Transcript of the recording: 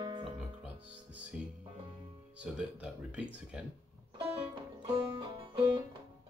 From across the sea. So that repeats again.